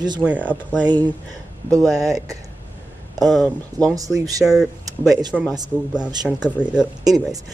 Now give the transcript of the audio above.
Just wearing a plain black long sleeve shirt, but it's from my school, but I was trying to cover it up. Anyways,